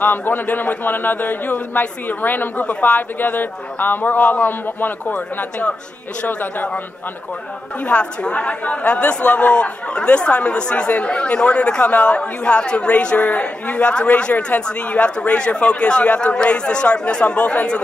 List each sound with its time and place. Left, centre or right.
0.0 s a man's voice: left
5.1 s a man's voice: left
7.8 s speech: left